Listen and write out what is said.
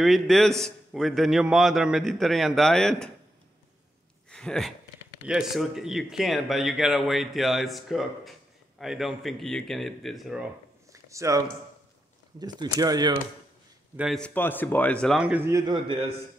You eat this with the new modern Mediterranean diet? Yes, you can, but you gotta wait till it's cooked. I don't think you can eat this raw. So, just to show you that it's possible, as long as you do this.